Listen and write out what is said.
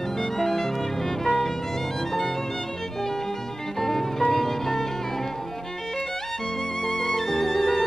(no speech)